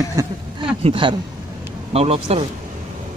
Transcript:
Ntar mau lobster.